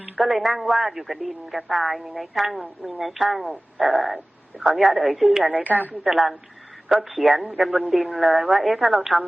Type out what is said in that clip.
ก็เลยนั่งวาดอยู่กับดินกับทรายมีนายช่าง ขออนุญาตเอ่ยชื่อค่ะนายช่างพี่จรัน ก็เขียนกันบนดินเลยว่าเอ๊ะถ้าเราทำ